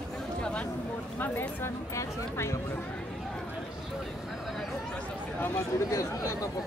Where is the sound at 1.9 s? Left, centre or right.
Left.